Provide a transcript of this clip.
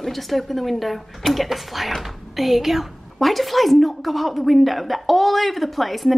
Let me just open the window and get this fly out. There you go. Why do flies not go out the window? They're all over the place and then